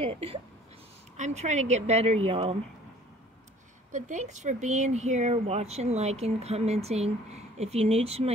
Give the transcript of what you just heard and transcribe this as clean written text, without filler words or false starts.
I'm trying to get better, y'all. But thanks for being here, watching, liking, commenting. If you're new to my